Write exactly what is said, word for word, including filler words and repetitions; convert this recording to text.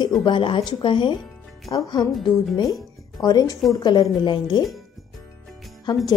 उबाल आ चुका है। अब हम दूध में orange food colour मिलाएंगे। हम।